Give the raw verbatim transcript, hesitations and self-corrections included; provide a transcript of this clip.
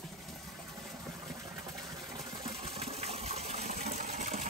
(no speech)